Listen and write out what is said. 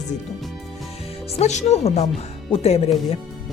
Смачного нам у темряві!